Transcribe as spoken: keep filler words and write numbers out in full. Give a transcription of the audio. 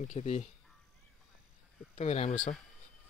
खेती एकदमै राम्रो छ।